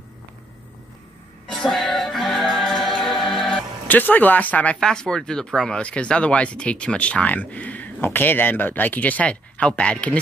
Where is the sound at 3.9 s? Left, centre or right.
Left.